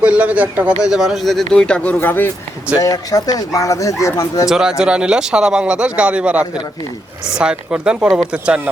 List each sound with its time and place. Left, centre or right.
0.0 s a man's voice: centre
0.8 s speech: centre
2.0 s speech: left
2.7 s speech: left
4.4 s speech: centre